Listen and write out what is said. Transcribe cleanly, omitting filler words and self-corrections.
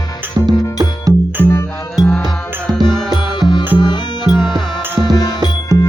La la la la la la la.